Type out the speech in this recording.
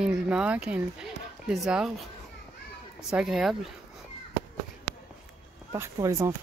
الماء، كاين les arbres, c'est agréable. Parc pour les enfants.